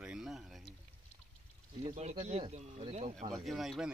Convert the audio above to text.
रही ना, रही। ये तो बड़की एकदम है। अरे, कब खाना बड़की बनाई बने।